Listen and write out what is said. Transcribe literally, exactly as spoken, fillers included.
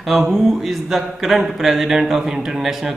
Who is the current president of International?